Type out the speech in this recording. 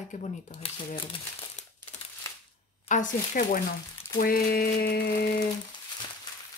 Ay, qué bonito es ese verde. Así es que bueno, pues.